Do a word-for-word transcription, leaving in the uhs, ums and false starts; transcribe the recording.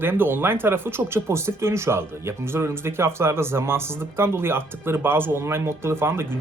Hem de online tarafı çokça pozitif dönüş aldı. Yapımcılar önümüzdeki haftalarda zamansızlıktan dolayı attıkları bazı online modları falan da.